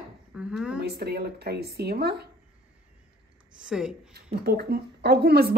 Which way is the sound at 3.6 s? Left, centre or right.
Centre.